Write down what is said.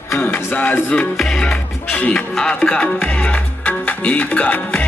Zazu, Shi, Aka, Ika.